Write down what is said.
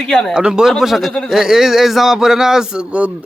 আপনার বউয়ের পোশাক এই জামা পরে না।